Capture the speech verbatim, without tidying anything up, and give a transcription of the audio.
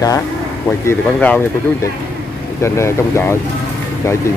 Cá ngoài kia thì bán rau nha cô chú anh chị. Trên trong chợ, chợ truyền.